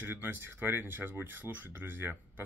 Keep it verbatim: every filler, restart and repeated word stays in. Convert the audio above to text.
Очередное стихотворение сейчас будете слушать, друзья.